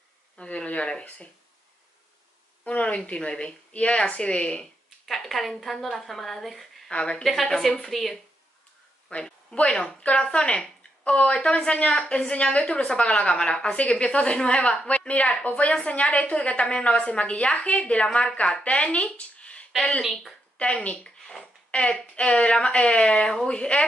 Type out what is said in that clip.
No sé si lo llegaré a ver, sí. 1,99. Y es así de... Calentando la cámara, A ver, deja que se enfríe. Bueno, corazones, os estaba enseñando esto, pero se apaga la cámara, así que empiezo de nuevo. Bueno, mirad, os voy a enseñar esto, que también es una base de maquillaje de la marca Technic. Technic. Technic. Es